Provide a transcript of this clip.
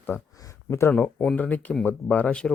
मित्रांनो, ओनरने किंमत 1200.